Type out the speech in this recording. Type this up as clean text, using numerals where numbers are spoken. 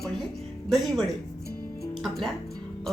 आपण हे दही वडे आपल्या.